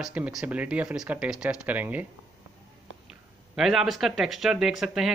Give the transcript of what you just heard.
इसकी मिक्सिबिलिटी या फिर इसका टेस्ट टेस्ट करेंगे। गाइस आप इसका टेक्सचर देख सकते हैं।